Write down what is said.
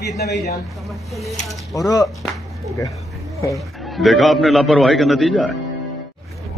इतना मेरी जान। और देखा आपने लापरवाही का नतीजा है।